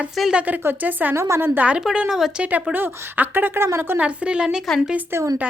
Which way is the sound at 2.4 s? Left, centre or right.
Right.